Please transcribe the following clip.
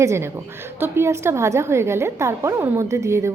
ভেজে নেব। তো পেঁয়াজটা ভাজা হয়ে গেলে তারপর ওর মধ্যে দিয়ে দেবো।